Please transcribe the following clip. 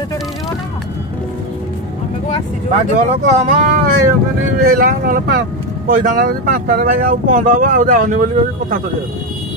ଚଢିଯିବ ନା ଆମେ କୋଉ ଆସିଛୁ। ଭାଗ୍ୟ ଭଲ କମ ହେଲା, ନହେଲେ କହିଥାନ୍ତା 5ଟାରେ ଭାଇ ଆଉ ବନ୍ଦ ହବ, ଆଉ ଯାଉନି ବୋଲି କଥା ସରିଯାଉଛି।